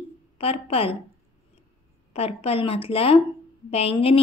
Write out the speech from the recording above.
purple, purple मतलब बैंगनी।